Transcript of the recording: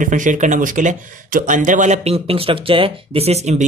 Differentiate करना मुश्किल है। जो अंदर वाला pink pink structure है, this is.